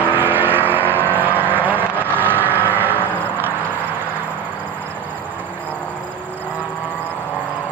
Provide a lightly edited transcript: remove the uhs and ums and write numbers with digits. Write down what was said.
(no speech)